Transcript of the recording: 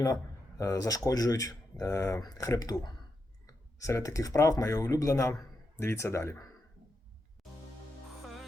Зашкоджують хребту. Серед таких вправ моя улюблена. Дивіться далі.